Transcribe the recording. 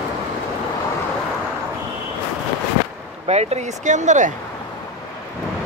Battery इसके अंदर है।